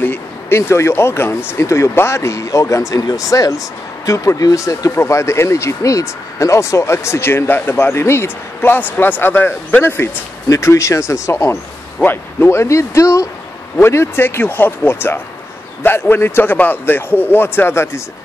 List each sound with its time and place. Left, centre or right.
0.0 s speech: left
4.9 s a man's voice: left
13.7 s a man's voice: left